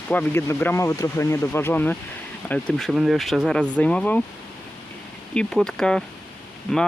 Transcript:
Spławik jednogramowy, trochę niedoważony, ale tym się będę jeszcze zaraz zajmował. I płotka ma